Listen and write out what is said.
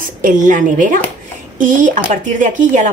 En la nevera y a partir de aquí ya la